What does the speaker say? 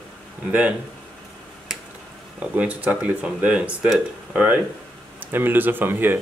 And then we're going to tackle it from there instead. Alright, let me loosen from here.